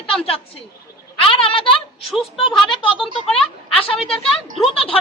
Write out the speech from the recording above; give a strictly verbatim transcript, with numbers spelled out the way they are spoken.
চাচ্ছি। আর আমাদের সুস্থভাবে তদন্ত করে আসামিদেরকে দ্রুত ধরা।